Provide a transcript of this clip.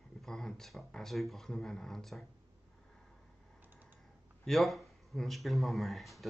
Ich brauche ein 2, also ich brauche nur mehr eine Einser. Ja, dann spielen wir mal.